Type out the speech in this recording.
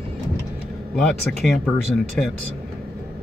Lots of campers and tents.